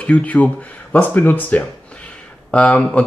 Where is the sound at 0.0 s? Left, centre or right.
Centre.